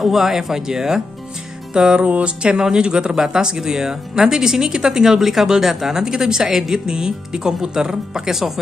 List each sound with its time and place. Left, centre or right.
0.0 s speech: centre
1.7 s music: right
2.0 s speech: right; by 8.5 s centre